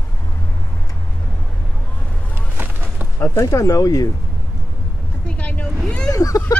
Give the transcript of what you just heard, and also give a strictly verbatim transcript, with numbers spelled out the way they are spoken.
I think I know you. I think I know you.